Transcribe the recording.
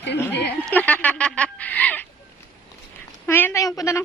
Ngayon tayo punta ng